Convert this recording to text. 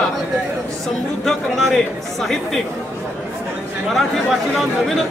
समृद्ध करणारे साहित्यिक, मराठी भाषेला नवीन.